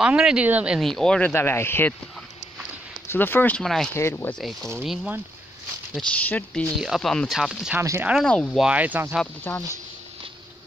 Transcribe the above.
I'm going to do them in the order that I hit them. So the first one I hit was a green one, which should be up on the top of the time machine. I don't know why it's on top of the time machine.